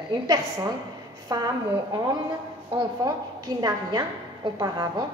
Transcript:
Une personne, femme ou homme, enfant, qui n'a rien auparavant.